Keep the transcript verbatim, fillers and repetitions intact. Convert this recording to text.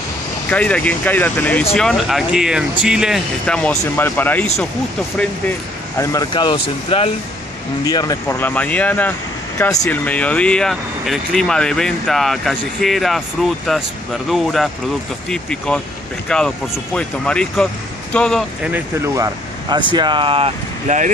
Caira quien Caira Televisión, aquí en Chile, estamos en Valparaíso, justo frente al Mercado Central, un viernes por la mañana, casi el mediodía, el clima de venta callejera, frutas, verduras, productos típicos, pescados por supuesto, mariscos, todo en este lugar. Hacia la derecha.